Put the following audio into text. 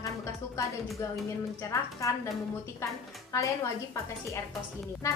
Bekas luka dan juga ingin mencerahkan dan memutihkan, kalian wajib pakai si Ertos ini. Nah,